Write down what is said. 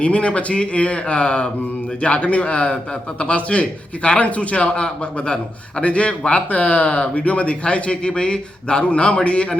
નીમીને પછી એ જે આગળની તપાસ છે કે કારણ શું છે આ બધાનું. અને જે વાત વિડીયોમાં દેખાય છે કે ભાઈ દારૂ ના મળી અને.